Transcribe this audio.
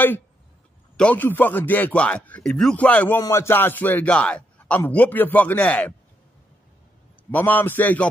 Don't you fucking dare cry. If you cry one more time, I swear to God, I'm gonna whoop your fucking ass. My mom says gonna